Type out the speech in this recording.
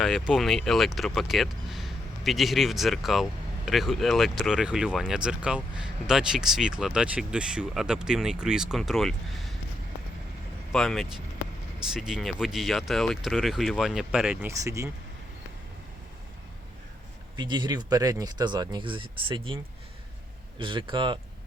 Повний електропакет, підігрів дзеркал, електрорегулювання дзеркал, датчик світла, датчик дощу, адаптивний круїз-контроль, пам'ять сидіння водія та електрорегулювання передніх сидінь, підігрів передніх та задніх сидінь, ЖК.